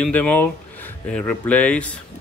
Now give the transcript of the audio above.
The mold, replace.